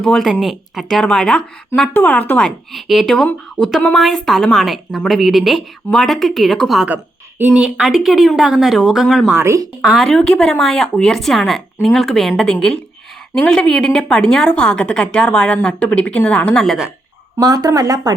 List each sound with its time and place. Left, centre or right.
0.0 s a woman's voice: centre
1.9 s speech: left
2.4 s a woman's voice: centre
6.8 s a woman's voice: right
7.6 s a woman's voice: centre
9.3 s speech: right
9.8 s a woman's voice: centre
16.6 s a woman's voice: centre
17.4 s speech: right